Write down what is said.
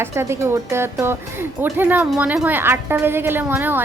5টার দিকে উঠতে তো উঠে না মনে হয় 8টা বেজে গেলে মনে হয়।